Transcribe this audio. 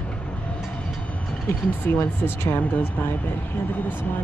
You can see once this tram goes by, but yeah, look at this one.